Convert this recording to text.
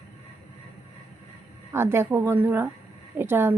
আর দেখো বন্ধুরা, এটা।